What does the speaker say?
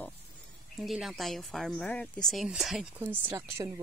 Hindi lang tayo farmer, at the same time construction.